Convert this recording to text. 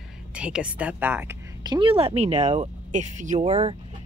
Take a step back. Can you let me know if your